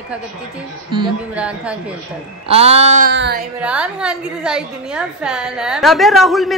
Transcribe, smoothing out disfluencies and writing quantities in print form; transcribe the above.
देखा करती थी जब इमरान खान खेलता था। हाँ, इमरान खान की तो सारी दुनिया फैन है। राबिया, राहुल।